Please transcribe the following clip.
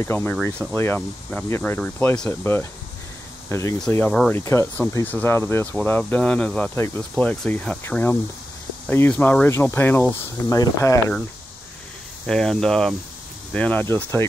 On me recently. I'm getting ready to replace it, but as you can see, I've already cut some pieces out of this. What I've done is I take this plexi, I trimmed, I used my original panels and made a pattern, and then I just take